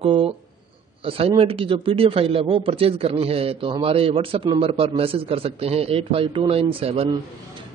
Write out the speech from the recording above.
को असाइनमेंट की जो PDF file है वो परचेज करनी है तो हमारे व्हाट्सएप नंबर पर मैसेज कर सकते हैं 85297।